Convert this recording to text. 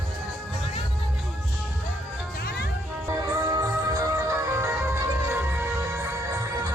(no speech)